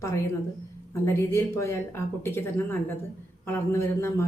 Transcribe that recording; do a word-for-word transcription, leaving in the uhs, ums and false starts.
പറയുന്നത്. നല്ല രീതിയിൽ പോയാൽ ആ കുട്ടിക്ക് തന്നെ നല്ലത്. വളർന്നു വരുന്ന.